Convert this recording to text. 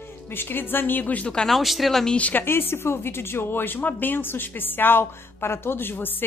Meus queridos amigos do canal Estrela Mística, esse foi o vídeo de hoje, uma bênção especial para todos vocês.